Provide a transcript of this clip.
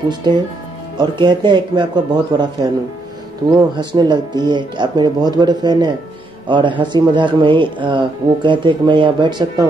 पूछते हैं और कहते हैं कि मैं आपका बहुत बड़ा फ़ैन हूँ। तो वो हंसने लगती है कि आप मेरे बहुत बड़े फ़ैन हैं और हंसी मजाक में ही वो कहते हैं कि मैं यहाँ बैठ सकता हूँ।